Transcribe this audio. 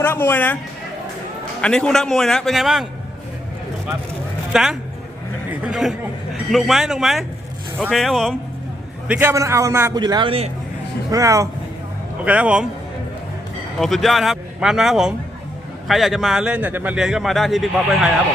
นักมวยนะ อันนี้คู่นักมวยนะ เป็นไงบ้าง จ๊ะ หนุกไหมหนุกไหมโอเคครับผม ติ๊กแก้วมันเอามันมากูอยู่แล้วไอ้นี่ ไม่เอา โอเคครับผม โอ้สุดยอดครับมันมาครับผม ใครอยากจะมาเล่นอยากจะมาเรียนก็มาได้ที่บิ๊กบอสไทยนะครับผม